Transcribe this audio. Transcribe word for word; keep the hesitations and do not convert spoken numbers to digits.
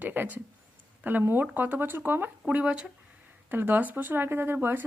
ঠিক আছে? তাহলে মোট কত বছর কম হয়? কুড়ি বছর। তাহলে দশ বছর আগে তাদের বয়স।